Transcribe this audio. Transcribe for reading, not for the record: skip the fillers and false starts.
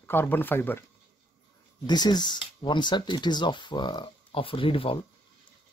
Carbon fiber. This is one set. It is of reed valve.